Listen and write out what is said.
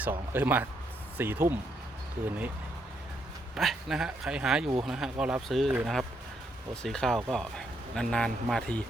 2เอ้ยมา4 ทุ่มคืนนี้ ไปนะฮะใครหาอยู่นะฮะก็รับซื้ออยู่นะครับ รถสีข้าวก็นานๆมาที